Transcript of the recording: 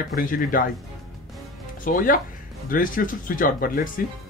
Potentially die. So yeah, Registeel should switch out, but let's see.